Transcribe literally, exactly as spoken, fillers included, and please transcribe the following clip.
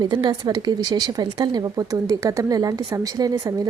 మిథున రాశి వారికి విశేష ఫలితాలను ఇవ్వబోతుంది. గతంలో ఎలాంటి సమస్య లేని సమయంలో.